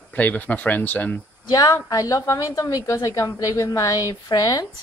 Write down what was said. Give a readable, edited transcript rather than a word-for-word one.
Play with my friends and... Yeah, I love badminton because I can play with my friends.